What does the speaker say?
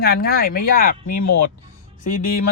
งานง่ายไม่ยากมีโหมด CD.